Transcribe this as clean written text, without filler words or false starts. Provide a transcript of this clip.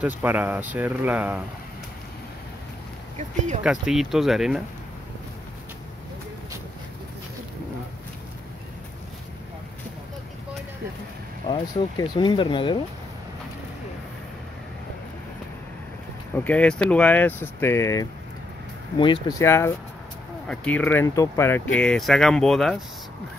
Es para hacer la Castillo. Castillitos de arena. Ah, ¿eso qué es? ¿Un invernadero? Ok, este lugar es muy especial. Aquí rento para que se hagan bodas.